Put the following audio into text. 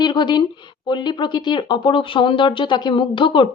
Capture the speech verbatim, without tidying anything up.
দীর্ঘদিন পল্লী প্রকৃতির অপরূপ সৌন্দর্য তাকে মুগ্ধ করত।